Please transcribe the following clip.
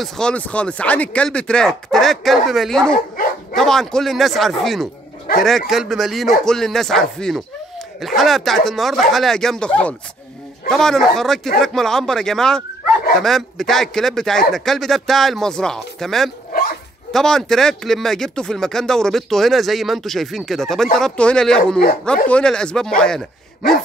خالص خالص عن الكلب تراك. تراك كلب مالينو، طبعا كل الناس عارفينه. تراك كلب مالينو كل الناس عارفينه. الحلقة بتاعت النهارده حلقة جامدة خالص. طبعا أنا خرجت تراك من العنبر يا جماعة، تمام، بتاع الكلاب بتاعتنا. الكلب ده بتاع المزرعة، تمام. طبعا تراك لما جبته في المكان ده وربطته هنا زي ما أنتم شايفين كده. طب انت ربطه هنا ليه يا أبو نور؟ ربطه هنا لأسباب معينة. مين؟